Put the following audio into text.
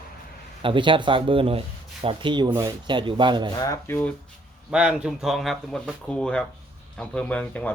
อภิชาติฝากเบอร์หน่อย ฝากที่อยู่หน่อยชาติอยู่บ้านอะไร ครับอยู่ บ้านชุมทองครับตำบลบัดคูครับอำเภอเมืองจังหวัด